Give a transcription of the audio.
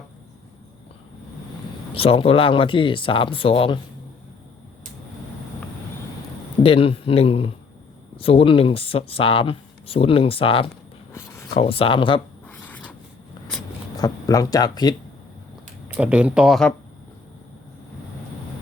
สองตัวล่างมาที่32เด่น1 0 1 3 0 1 3เข้า3ครับ ครับหลังจากพิษ ก็เดินต่อครับ